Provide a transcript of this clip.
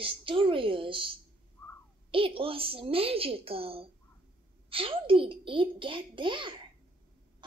Mysterious. It was magical. How did it get there?